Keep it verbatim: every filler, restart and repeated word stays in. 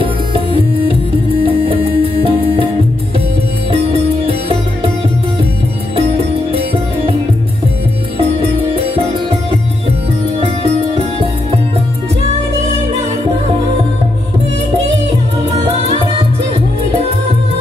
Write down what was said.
জানি না তো কি আমার আজ হলো।